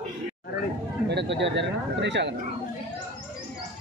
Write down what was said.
Madam కొంచెం జరగండి, ఒక నిమిషం ఆగండి.